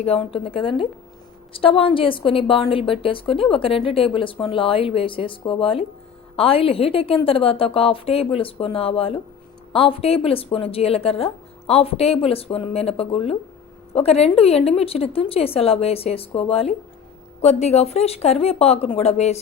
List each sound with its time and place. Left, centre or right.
0.0 s a woman's voice: left